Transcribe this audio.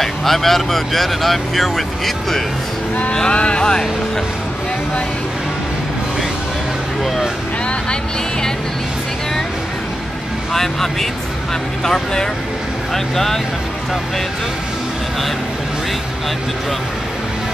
I'm Adam Odette, and I'm here with Eatliz. Hi. Everybody. Hey, and you are? I'm Lee, I'm the lead singer. I'm Amit, I'm a guitar player. I'm Guy, I'm a guitar player too. And I'm Omri, I'm the drummer.